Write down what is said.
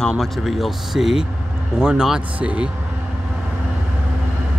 How much of it you'll see or not see.